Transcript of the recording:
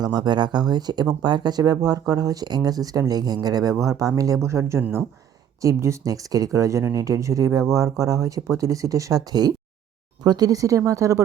মাপে রাখা হয়েছে এবং পায়ের কাছে ব্যবহার করা হয়েছে angle system leg হ্যাঙ্গারের ব্যবহার পা মিলিয়ে বসার জন্য। Chip juice snacks carry করার জন্য নেটের ঝুড়ির ব্যবহার করা হয়েছে প্রতিটি সিটের সাথেই। প্রতিটি সিটের মাথার উপর।